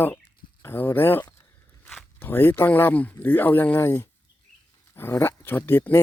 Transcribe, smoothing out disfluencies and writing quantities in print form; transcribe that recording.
เอาแล้ว ถอยตั้งลำหรือเอายังไง เอาละช็อตเด็ดแน่